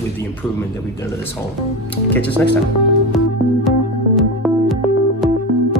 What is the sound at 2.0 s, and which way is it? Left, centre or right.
Speech, left.